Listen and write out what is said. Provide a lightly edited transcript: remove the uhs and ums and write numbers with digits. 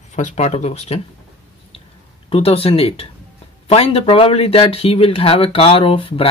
First part of the question. 2008. Find the probability that he will have a car of